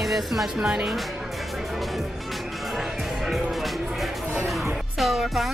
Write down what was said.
This much money. So we're finally